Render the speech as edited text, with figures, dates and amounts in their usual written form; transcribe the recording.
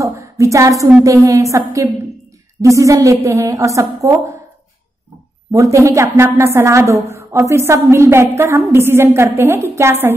विचार सुनते हैं, सबके डिसीजन लेते हैं और सबको बोलते हैं कि अपना अपना सलाह दो, और फिर सब मिल बैठकर हम डिसीजन करते हैं कि क्या सही।